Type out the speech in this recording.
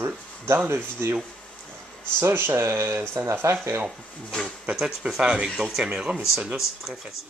Dans le vidéo. Ça, c'est une affaire que peut-être tu peux faire avec d'autres caméras, mais celle-là, c'est très facile.